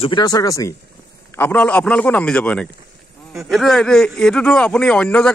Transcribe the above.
Jupiter circus নেকি? আপোনালোকো নামি যাব এনেকৈ। এইটোতো আপুনি অন্য জেগা।